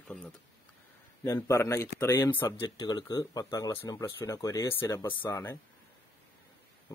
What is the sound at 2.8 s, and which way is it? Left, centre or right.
Speech, left.